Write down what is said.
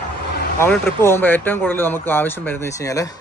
നമ്മൾ ട്രിപ്പ് പോകുമ്പോൾ ഏറ്റവും കൂടുതൽ നമുക്ക് ആവശ്യം വരുന്നത് വെച്ച് കഴിഞ്ഞാൽ